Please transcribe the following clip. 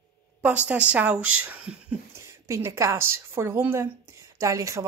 Pasta saus, pindakaas voor de honden. Daar liggen